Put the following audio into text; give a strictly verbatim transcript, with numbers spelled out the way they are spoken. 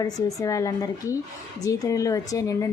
చూసే వాళ్ళందరికీ జీ తెలుగులో వచ్చే నిండు.